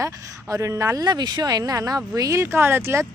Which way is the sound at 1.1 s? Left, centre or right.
Right.